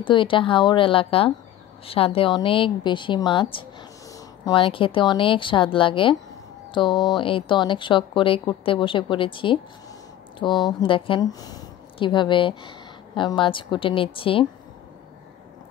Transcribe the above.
তো এটা হাওর এলাকা, স্বাদে অনেক বেশি মাছ, মানে খেতে অনেক স্বাদ লাগে। তো এই তো অনেক শখ করে কুটতে বসে পড়েছি। তো দেখেন কিভাবে মাছ কুটে নিচ্ছি।